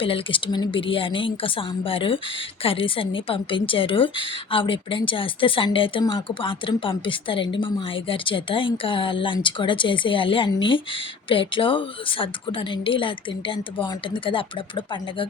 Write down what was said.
పిల్లలకి ఇష్టమైన బిర్యానీ, ఇంకా సాంబారు, కర్రీస్ అన్నీ పంపించారు. ఆవిడ ఎప్పుడైనా చేస్తే సండే అయితే మాకు మాత్రం పంపిస్తారండి మా మాయగారి చేత. ఇంకా లంచ్ కూడా చేసేయాలి. అన్నీ ప్లేట్లో సర్దుకున్నానండి. ఇలా తింటే ఎంత బాగుంటుంది కదా అప్పుడప్పుడు పండగ.